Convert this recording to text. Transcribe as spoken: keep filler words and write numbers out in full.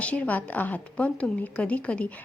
आशीर्वाद आहात, पण तुम्ही कधी कधी.